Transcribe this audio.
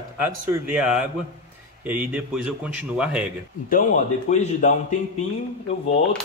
Absorver a água e aí depois eu continuo a rega. Então, ó, depois de dar um tempinho, eu volto.